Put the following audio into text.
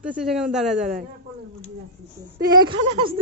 সেখানে দাঁড়ায় দাঁড়ায়। তো এখানে আসতে।